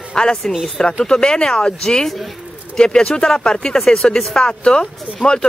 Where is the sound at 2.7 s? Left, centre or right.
Left.